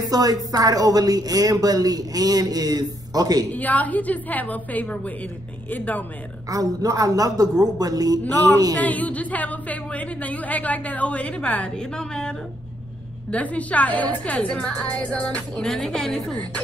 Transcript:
So excited over Leigh-Anne, but Leigh-Anne is okay. Y'all, he just have a favor with anything. It don't matter. I love the group, but Leigh-Anne. No, I'm saying you just have a favor with anything. You act like that over anybody. It don't matter. That's in shot. It was Kelly. Then it came too.